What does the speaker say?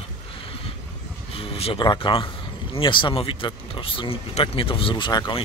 żebraka. Niesamowite, po prostu tak mnie to wzrusza, jak oni